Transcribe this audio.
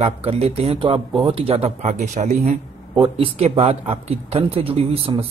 आप कर लेते हैं तो आप बहुत ही ज्यादा भाग्यशाली हैं और इसके बाद आपकी धन से जुड़ी हुई समस्या।